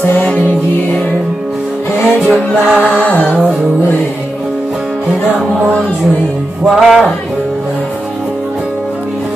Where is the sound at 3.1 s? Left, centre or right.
Left.